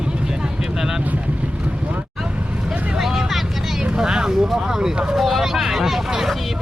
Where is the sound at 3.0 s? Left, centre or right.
Centre.